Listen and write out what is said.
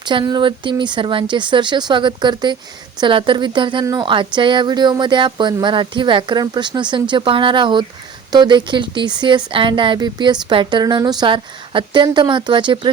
चॅनलवरती मी सर्वांचे सहर्ष स्वागत करते. चला तर विद्यार्थ्यांनो, आजच्या या व्हिडिओमध्ये आपण मराठी व्याकरण प्रश्नसंच पाहणार आहोत, तो देखील TCS and IBPS पॅटर्ननुसार अत्यंत महत्त्वाचे.